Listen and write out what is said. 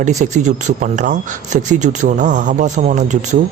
Sexy jutsu பண்ணுறான். Sexy ஜுட்ஸுனா ஆபாசமான jutsu.